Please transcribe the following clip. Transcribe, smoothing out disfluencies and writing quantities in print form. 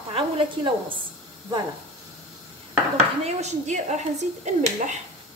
طعام ولا كيلو ونص. Voilà، donc هنايا واش ندير؟ راح نزيد الملح.